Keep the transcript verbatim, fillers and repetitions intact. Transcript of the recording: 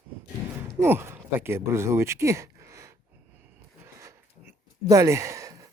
Ну, таке бризговички. Далі.